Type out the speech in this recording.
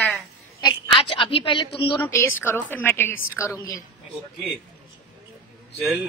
आज अभी पहले तुम दोनों टेस्ट करो, फिर मैं टेस्ट करूंगी। ओके चल।